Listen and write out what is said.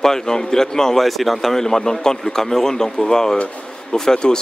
Page, donc directement on va essayer d'entamer le match contre le Cameroun, donc pour voir pour faire tout.